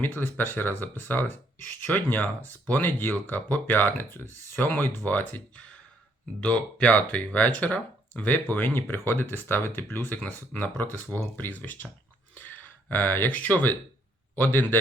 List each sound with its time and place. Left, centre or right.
0.0 s speech: left
12.3 s a sound: left
14.3 s speech: left